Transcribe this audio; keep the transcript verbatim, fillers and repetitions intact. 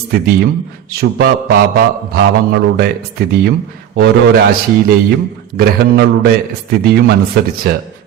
സ്ഥിതിയും ശുഭ പാപ ഭാവങ്ങളുടെ സ്ഥിതിയും ഓരോ രാശിയിലെയും ഗ്രഹങ്ങളുടെ സ്ഥിതിയുമനുസരിച്ച്.